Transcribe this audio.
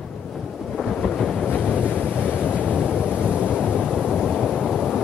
(no speech)